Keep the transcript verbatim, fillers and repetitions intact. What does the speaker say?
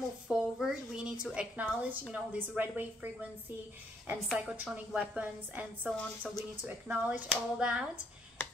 Move forward, we need to acknowledge, you know, this red wave frequency and psychotronic weapons and so on. So we need to acknowledge all that.